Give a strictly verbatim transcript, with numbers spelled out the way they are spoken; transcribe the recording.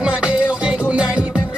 My L angle ninety.